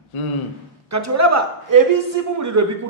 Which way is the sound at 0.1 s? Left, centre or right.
Left.